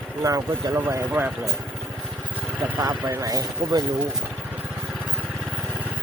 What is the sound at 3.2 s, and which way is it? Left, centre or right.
Speech, right.